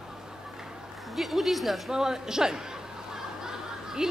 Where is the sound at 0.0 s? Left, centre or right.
Centre.